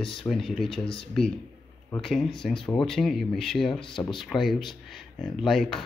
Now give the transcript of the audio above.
When he reaches B. Okay, thanks for watching. You may share, subscribe, and like.